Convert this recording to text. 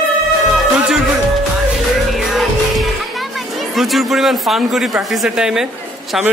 প্রচুর প্রচুর পরিমাণ ফান করি প্র্যাকটিসের টাইমে। সামনে।